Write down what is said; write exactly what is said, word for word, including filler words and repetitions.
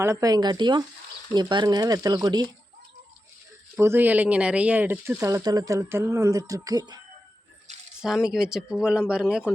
மழை பெய்யங்காட்டியும் இங்கே பாருங்கள், வெத்தலை கொடி புது இலைங்க நிறைய எடுத்து தலை தலை தலை தலைன்னு வந்துட்டுருக்கு. சாமிக்கு வச்ச பூவெல்லாம் பாருங்கள்.